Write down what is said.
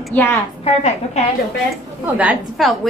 Yes, perfect, okay. Open. Oh, that felt